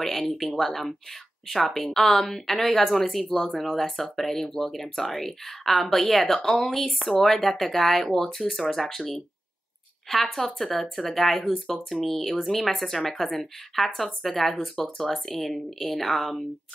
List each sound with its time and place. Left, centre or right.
0.0 s speech: centre
10.0 s speech: centre